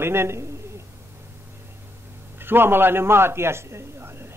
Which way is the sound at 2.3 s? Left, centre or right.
Right.